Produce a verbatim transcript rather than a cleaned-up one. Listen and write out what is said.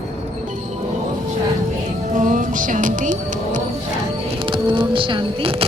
Om Shanti, Om Shanti.